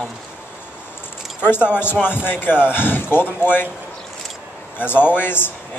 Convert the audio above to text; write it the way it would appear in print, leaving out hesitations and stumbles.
First off, I just want to thank Goldenboy, as always.